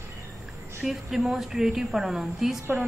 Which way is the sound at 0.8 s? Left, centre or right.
Centre.